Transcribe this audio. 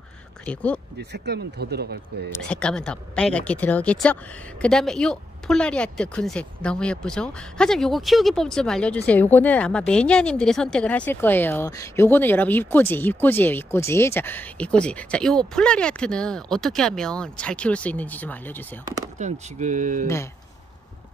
그리고 이제 색감은 더 들어갈 거예요. 색감은 더 빨갛게 들어오겠죠? 그 다음에 요 폴라리아트 군색 너무 예쁘죠? 사장님 요거 키우기법 좀 알려주세요. 요거는 아마 매니아님들이 선택을 하실 거예요. 요거는 여러분 잎꽂이에요. 잎꽂이. 자, 잎꽂이. 자, 요 폴라리아트는 어떻게 하면 잘 키울 수 있는지 좀 알려주세요. 일단 지금 네.